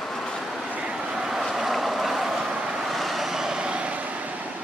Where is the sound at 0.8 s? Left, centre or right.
Centre.